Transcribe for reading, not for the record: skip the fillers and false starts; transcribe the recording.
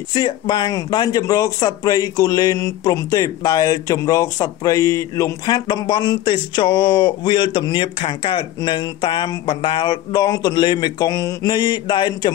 សៀកបាំង ដែនជម្រកសត្វព្រៃគូលែនព្រំទេព ដែលជម្រកសត្វព្រៃលំផាត់ តំបន់ទេសចរវាលទំនាបខាងកើត និងតាមបណ្ដាលដងទន្លេមេគង្គនៃដែន។